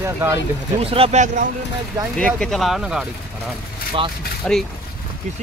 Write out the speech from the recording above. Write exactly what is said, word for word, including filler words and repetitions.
गाड़ी दूसरा बैकग्राउंड में जाएंगे, देख के चलाओ ना गाड़ी आराम पास। अरे किसी।